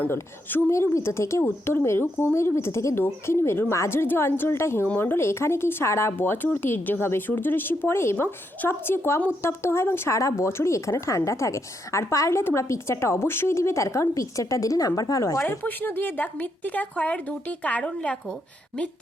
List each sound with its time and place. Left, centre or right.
0.7 s speech: left
10.2 s speech: left
14.1 s speech: left
15.6 s speech: left